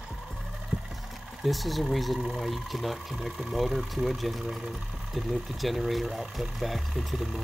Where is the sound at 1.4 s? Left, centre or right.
Centre.